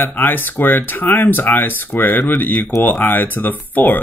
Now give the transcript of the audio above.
I squared times I squared would equal I to the fourth.